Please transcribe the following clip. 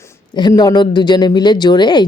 ননদ দুজনে মিলে জোরে এই।